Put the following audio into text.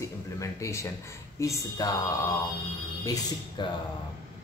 Implementation is the basic.